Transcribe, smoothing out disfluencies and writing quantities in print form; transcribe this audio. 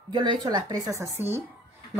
Yo lo he hecho las presas así.